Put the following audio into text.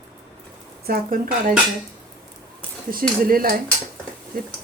झाकण काढायचं आहे. ते शिजलेलं आहे. ते.